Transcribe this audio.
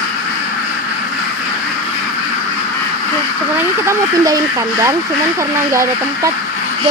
Nah, sebenarnya kita mau pindahin kandang, cuman karena nggak ada tempat.